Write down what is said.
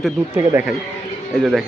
একটু দূর থেকে দেখাই, এই যে দেখেন।